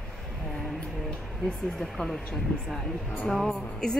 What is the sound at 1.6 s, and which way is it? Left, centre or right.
A woman's voice, centre.